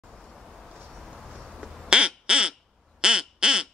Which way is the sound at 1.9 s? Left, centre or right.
Centre.